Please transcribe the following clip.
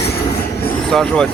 Усаджувати.